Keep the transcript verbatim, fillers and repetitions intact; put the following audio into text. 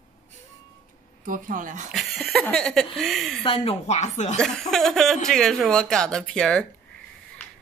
多漂亮！三种花色。这个是我擀的皮儿。